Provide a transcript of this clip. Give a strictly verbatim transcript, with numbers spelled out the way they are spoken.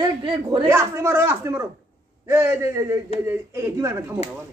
ঘরে। আসতে মারো, আসতে মারো। এই এই এই এই এই এই মারবে, থামো।